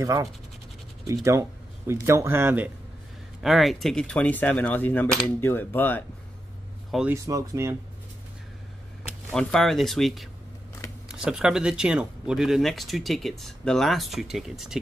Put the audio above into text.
We don't have it. All right, ticket 27. Ozzy's number didn't do it, but holy smokes, man. On fire this week. Subscribe to the channel. We'll do the next two tickets, the last two tickets.